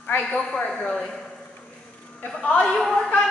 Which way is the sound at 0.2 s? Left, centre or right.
Centre.